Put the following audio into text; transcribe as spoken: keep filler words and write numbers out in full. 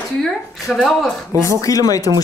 Geweldig. Hoeveel kilometer moest